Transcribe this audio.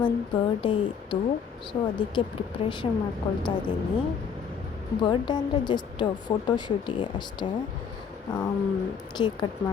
ಒಂದು ಬರ್ಡೇ ಇತ್ತು, ಸೊ ಅದಕ್ಕೆ ಪ್ರಿಪ್ರೇಷನ್ ಮಾಡ್ಕೊಳ್ತಾ ಇದ್ದೀನಿ. ಬರ್ಡೇ ಅಂದರೆ ಜಸ್ಟ್ ಫೋಟೋಶೂಟಿಗೆ ಅಷ್ಟೇ. Cake cut.